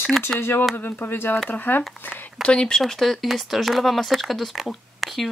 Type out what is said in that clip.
Leczniczy, ziołowy bym powiedziała trochę. I to oni piszą, że to jest to żelowa maseczka do spłukiwania.